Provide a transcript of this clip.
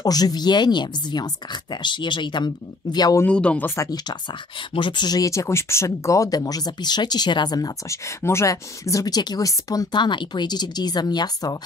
Ożywienie w związkach też, jeżeli tam wiało nudą w ostatnich czasach. Może przeżyjecie jakąś przygodę, może zapiszecie się razem na coś, może zrobicie jakiegoś spontana i pojedziecie gdzieś za miasto.